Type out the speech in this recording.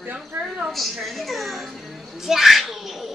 Don't turn it off. I'm turning it down.